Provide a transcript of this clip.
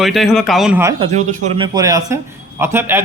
ওইটাই হলো কাউন্ট হয়। তা যেহেতু শোরুমে পড়ে আছে, অতএব।